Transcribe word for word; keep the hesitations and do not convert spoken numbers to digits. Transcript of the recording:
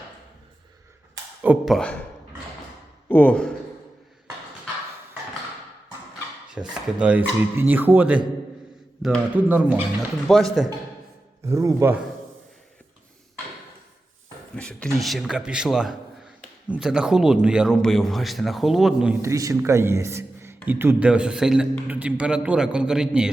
Опа. О. Зараз скидаю свої пініходи. Да, тут нормально. Тут, бачите, груба. Ось тріщинка пішла. Ну, це на холодну я робив, бачите, на холодну і тріщинка є. І тут, де ось сильна, тут температура конкретніша.